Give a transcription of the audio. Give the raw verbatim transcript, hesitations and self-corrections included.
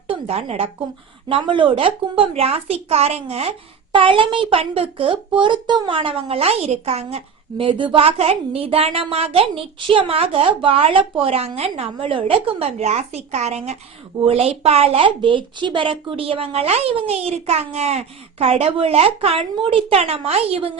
மட்டும்தான் நடக்கும். நம்மளோட கும்பம் ராசிக்காரங்க தலைமை பண்புக்கு பொருத்தமானவங்களா இருக்காங்க. மெதுவாக, நிதானமாக, நிச்சயமாக வாழ போறாங்க நம்மளோட கும்பம் ராசிக்காரங்க. உழைப்பால வெற்றி பெறக்கூடியவங்களா இவங்க இருக்காங்க. கடவுளை கண்மூடித்தனமா இவங்க.